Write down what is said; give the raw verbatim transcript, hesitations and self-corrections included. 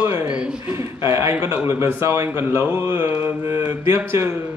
Anh có động lực lần sau anh còn nấu uh, tiếp chứ.